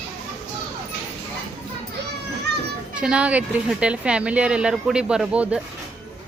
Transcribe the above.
ಚೆನ್ನಾಗೈತ್ರಿ hotel, ಫ್ಯಾಮಿಲಿಯವ್ರು ಎಲ್ಲರೂ ಕೂಡಿ ಬರ್ಬೋದು.